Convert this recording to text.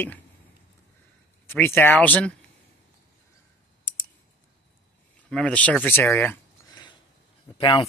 3,000. Remember the surface area, the pound